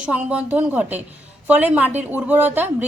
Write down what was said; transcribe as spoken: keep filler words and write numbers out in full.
সংবন্ধন ঘটে, ফলে মাটির উর্বরতা।